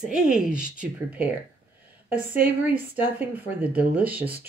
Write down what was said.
Sage to prepare. A savory stuffing for the delicious.